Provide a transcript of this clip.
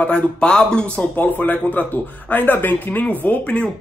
Atrás do Pablo, o São Paulo foi lá e contratou. Ainda bem que nem o Volpi nem o